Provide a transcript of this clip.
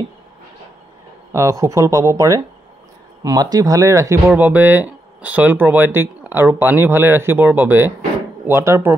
সুফল পাব পাৰে। মাটি ভালে ৰাখিবৰ বাবে ছইল প্ৰবায়'টিক আৰু পানী ভালে ৰাখিবৰ বাবে ৱাটাৰ।